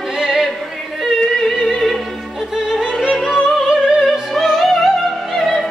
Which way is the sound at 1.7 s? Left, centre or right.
Centre.